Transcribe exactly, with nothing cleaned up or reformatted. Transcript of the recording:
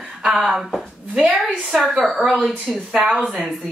Um, very circa early two thousands.